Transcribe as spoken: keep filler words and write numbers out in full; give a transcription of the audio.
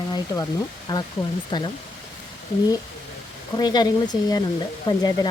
ആയിട്ട് വന്നു അളക്കുവാണ് സ്ഥലം. ഇനി കുറേ കാര്യങ്ങൾ ചെയ്യാനുണ്ട് പഞ്ചായത്തിൽ.